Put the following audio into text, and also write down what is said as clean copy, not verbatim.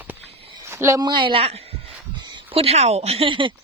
เริ่มเมื่อยละ ผู้เฒ่า